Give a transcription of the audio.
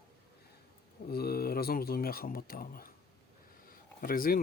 Разом з двома хомутами. Резина.